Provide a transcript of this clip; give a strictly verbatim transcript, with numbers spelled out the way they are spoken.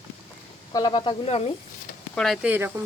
কলা পাতাগুলো আমি কড়াইতে এরকম।